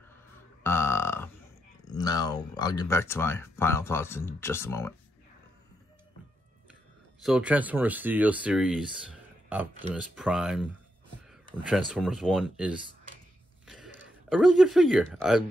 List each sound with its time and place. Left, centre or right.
0.7 s burping: centre
1.9 s speech: centre
7.2 s speech: centre